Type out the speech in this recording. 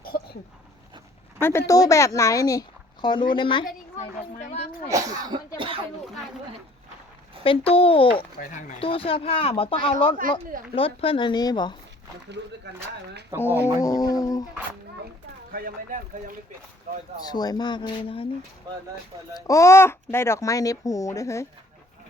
มันเป็นตู้แบบไหนนี่ ขอดูได้ไหม เป็นอีกห้องนึงแต่ว่าเข้ามันจะไม่ทะลุกัน เป็นตู้ ไปทางไหน ตู้เสื้อผ้าบอกต้องเอารถเพื่อนอันนี้บอก มันทะลุด้วยกันได้ไหม ต้องอ้อมมา โอ้ เขายังไม่แน่นเขายังไม่ปิดรอยต่อ สวยมากเลยนะคะนี่ เปิดเลยเปิดเลย โอ้ ได้ดอกไม้เน็บหูด้วยเฮ้ย